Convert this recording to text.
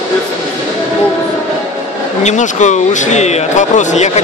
Ответственность полностью. Немножко ушли от вопроса. Я